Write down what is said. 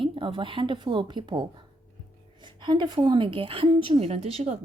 Of a handful of people. Handful 하면 이게 한 줌 이런 뜻이거든요.